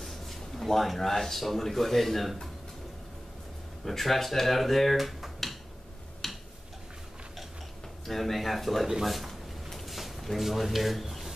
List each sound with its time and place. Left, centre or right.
0.0 s speech: centre
3.8 s speech: centre
6.2 s tick-tock: centre
8.1 s speech: centre
9.3 s a sound: centre
9.8 s a sound: centre
10.4 s speech: centre